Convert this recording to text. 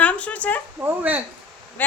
નામ શું છે? બહુ બેન.